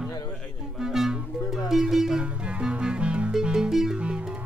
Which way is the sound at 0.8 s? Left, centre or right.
Centre.